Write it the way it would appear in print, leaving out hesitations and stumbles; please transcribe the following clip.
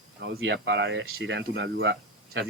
ကျွန်တော်တို့ဆီကပါလာတဲ့ရှေ့တန်းသူနာပြုကချက်